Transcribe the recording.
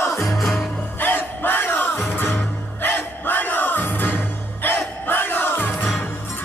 F マリノス F マリノス F マリノス。